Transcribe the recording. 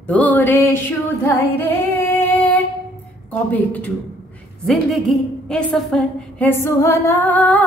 তোরে শুধাই রে কবে একটু জিন্দগি এ সফর হে সুহানা।